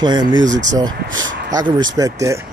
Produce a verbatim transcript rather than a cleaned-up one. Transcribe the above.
Playing music, so I can respect that.